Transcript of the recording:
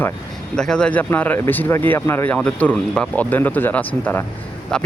হয় দেখা যায় যে আপনার বেশিরভাগই আপনার ওই আমাদের তরুণ বা অধ্যয়নরত যারা আছেন তারা। আপনি।